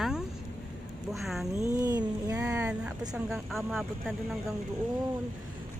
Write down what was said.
Buhangin. Yan. Tapos hanggang umabot na doon hanggang doon.